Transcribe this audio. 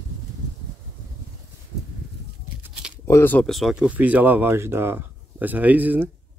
Olha só, pessoal, aqui eu fiz a lavagem das raízes, né?